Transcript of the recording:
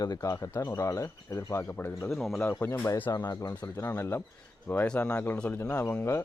அதுக்காகத்தான் ஒரு ஆளை எதிர்பார்க்கப்படுகின்றது. நார்மலாக கொஞ்சம் வயசான ஆட்கள்னு சொல்லி சொன்னால் நல்லா, இப்போ வயசான ஆட்கள்னு சொல்லி சொன்னால் அவங்க.